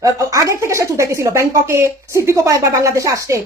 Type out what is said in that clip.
আগের থেকে সে চুদাইতেছিল ব্যাংককে, সিদ্দিকও কয়েকবার বাংলাদেশে আসছে।